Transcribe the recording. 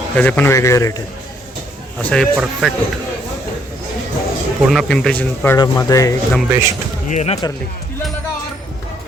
त्याचे पण वेगळे रेट आहे. असं हे परफेक्ट पूर्ण पिंपरी चिंचवडमध्ये एकदम बेस्ट. ही आहे ना करली.